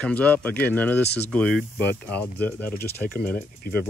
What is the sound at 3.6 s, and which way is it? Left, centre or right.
Speech, left.